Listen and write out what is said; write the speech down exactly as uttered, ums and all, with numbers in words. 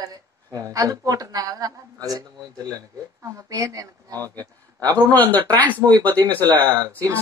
அது போட்டிருந்தாங்க, அது நல்லா இருந்துச்சு. அது எந்த மூவின்னு தெரியல எனக்கு. அவங்க பேர் எனக்கு. ஓகே, அப்புறம் இன்னும் இந்த டிரான்ஸ் மூவி பத்தின சில சீன்ஸ்.